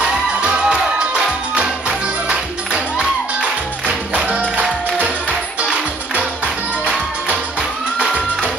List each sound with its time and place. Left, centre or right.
0.4 s music: centre
8.0 s music: right